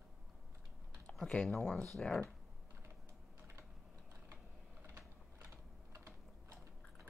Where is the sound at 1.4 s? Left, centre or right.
Centre.